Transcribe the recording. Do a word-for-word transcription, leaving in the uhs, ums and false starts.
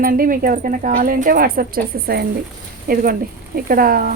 అండి. మీకు ఎవరికైనా కావాలి అంటే వాట్సాప్ చేసేసేయండి. ఇదిగోండి, ఇక్కడ.